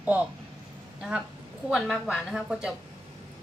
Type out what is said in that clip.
ออก นะครับ ครูอ้วนมักหวานนะครับ ก็จะ